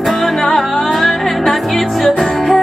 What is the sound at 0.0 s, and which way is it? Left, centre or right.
Music, centre.